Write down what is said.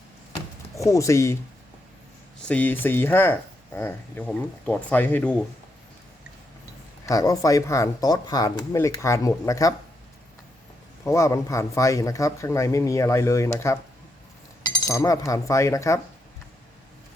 คู่ 4 4 4 5เดี๋ยวผมตรวจไฟให้ดู หากว่าไฟผ่านตอสผ่านแม่เหล็กผ่านหมดนะครับ เพราะว่ามันผ่านไฟนะครับ ข้างในไม่มีอะไรเลยนะครับ สามารถผ่านไฟนะครับ